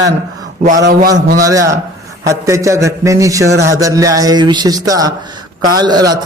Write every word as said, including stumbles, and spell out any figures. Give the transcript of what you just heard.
वारंवार होणाऱ्या हत्येच्या घटनेने शहर हादरले आहे. विशेषतः काल रात्री.